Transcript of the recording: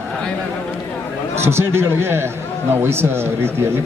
ಸೊಸೈಟಿಗಳಿಗೆ ನಾವು ವಹಿಸೋ ರೀತಿಯಲ್ಲಿ.